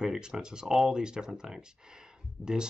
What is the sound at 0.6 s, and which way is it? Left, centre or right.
Speech, centre.